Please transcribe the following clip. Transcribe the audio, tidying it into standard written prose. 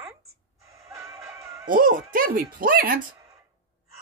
Oh, did we plant?